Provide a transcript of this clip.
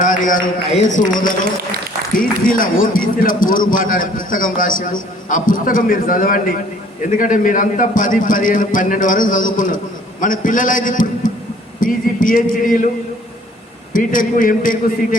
గారు ఒక ఐఏఎస్ హోదాలో బీసీల ఓబీసీల పోరుబాట అనే పుస్తకం రాసిండు. ఆ పుస్తకం మీరు చదవండి. ఎందుకంటే మీరంతా 10, 15, 12 వరకు చదువుకున్నారు. మన పిల్లలైతే ఇప్పుడు పీజీ, పిహెచ్డీలు, బీటెక్, ఎంటెక్, సీటెక్.